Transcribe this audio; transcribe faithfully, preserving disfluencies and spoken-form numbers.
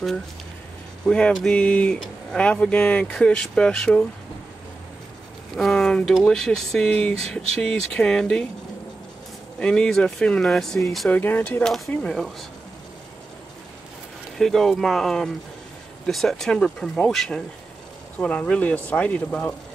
We have the Afghan Kush Special, um, delicious seeds, cheese candy, and these are feminized seeds, so guaranteed all females. Here goes my um, the September promotion. That's what I'm really excited about.